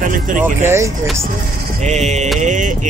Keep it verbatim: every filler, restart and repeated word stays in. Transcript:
Original. Ok, este. Eh,